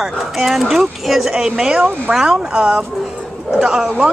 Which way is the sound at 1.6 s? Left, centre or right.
Centre.